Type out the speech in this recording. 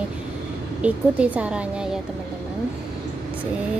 Ikuti caranya ya teman-teman.